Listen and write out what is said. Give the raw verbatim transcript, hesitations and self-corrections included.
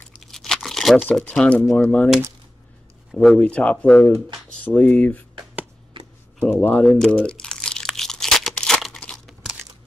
Plus a ton of more money. The way we top load, sleeve, put a lot into it.